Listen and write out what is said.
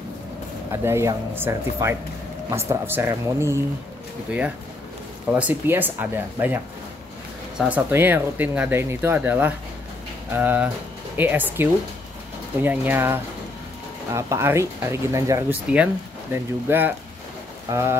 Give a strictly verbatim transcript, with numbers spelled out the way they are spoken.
Ada yang Certified Master of Ceremony gitu ya. Kalau C P S ada banyak. Salah satunya yang rutin ngadain itu adalah uh, A S Q punyanya uh, Pak Ari, Ari Ginanjar Agustian, dan juga uh,